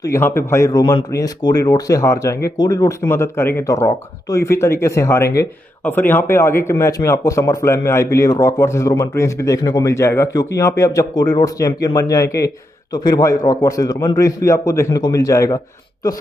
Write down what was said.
तो यहाँ पे भाई Roman Reigns Cody Rhodes से हार जाएंगे, कोडी रोड्स की मदद करेंगे the rock, तो इसी तरीके से हारेंगे। और फिर यहाँ पे आगे के मैच में आपको समर स्लैम में I believe Rock versus Roman Reigns भी देखने को मिल जाएगा, क्योंकि यहाँ पे अब जब Cody Rhodes champion बन जाएंगे तो फिर भाई रॉक वर्सेस रोमन रेंस भी आपको देखने को मिल जाएगा। तो।